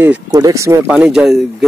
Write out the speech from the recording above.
Codex में पानी।